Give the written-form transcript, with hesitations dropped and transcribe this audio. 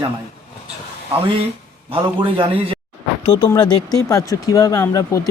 জানাই। আমি ভালো করে জানি যে তো তোমরা দেখতেই পাচ্ছ কিভাবে আমরা প্রতি।